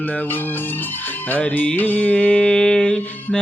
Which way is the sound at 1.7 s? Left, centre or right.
Left.